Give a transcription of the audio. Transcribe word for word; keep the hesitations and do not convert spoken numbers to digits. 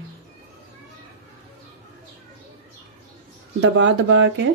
दबा दबा के।